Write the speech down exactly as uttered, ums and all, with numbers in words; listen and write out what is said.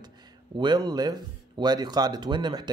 Will live، وادي قاعدة when محتاج.